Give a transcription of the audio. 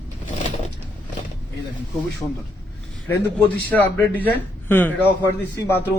এই দেখেন, খুবই সুন্দর। এটা কিন্তু 25-এর আপডেট ডিজাইন। এটা অফার দিচ্ছি মাত্র।